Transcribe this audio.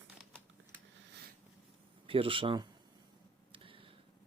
Pierwsza.